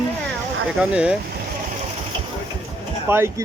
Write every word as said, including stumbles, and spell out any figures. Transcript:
এখানে পাইকারি।